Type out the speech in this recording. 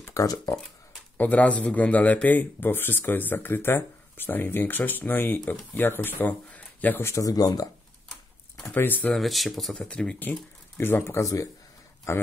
Pokażę, o, od razu wygląda lepiej, bo wszystko jest zakryte, przynajmniej większość, no i jakoś to wygląda. A pewnie zastanawiacie się, po co te trybiki, już wam pokazuję. A